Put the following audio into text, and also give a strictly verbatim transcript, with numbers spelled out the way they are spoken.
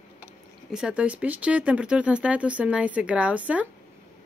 И сега той изпише, че температурата на стаята е осемнайсет градуса.